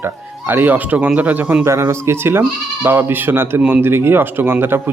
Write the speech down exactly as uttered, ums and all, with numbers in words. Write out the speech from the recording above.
আর এই অষ্টগন্ধাটা যখন বেনারস গেছিলাম, বাবা বিশ্বনাথের মন্দিরে গিয়ে অষ্টগন্ধাটা।